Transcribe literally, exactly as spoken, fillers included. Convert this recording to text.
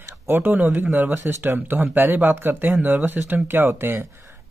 Autonomic nervous system. तो हम पहले बात करते हैं नर्वस सिस्टम क्या होते हैं।